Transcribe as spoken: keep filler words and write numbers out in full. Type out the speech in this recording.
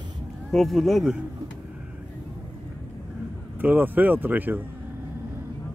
Όπου να είναι. Τώρα θέατρο έχει εδώ.